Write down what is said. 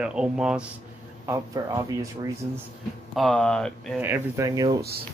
Omos, for obvious reasons, and everything else.